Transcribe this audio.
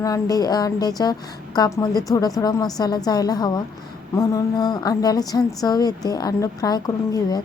अंड्याच्या कापमध्ये थोडा थोडा मसाला जायला हवा, म्हणून अंड्याला छान चव येते. अंडं फ्राय करून घेऊयात.